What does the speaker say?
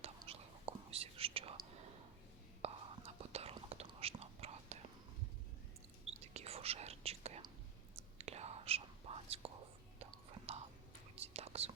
Та, можливо, комусь, якщо на подарунок, то можна обрати ось такі фужерчики для шампанського, там вина, оці так.